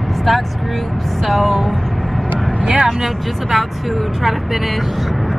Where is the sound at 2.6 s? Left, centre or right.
Right.